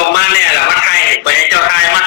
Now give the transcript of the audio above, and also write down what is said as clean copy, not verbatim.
มาแน่ล่ะ มาถ่าย ไปให้เจ้าถ่ายมา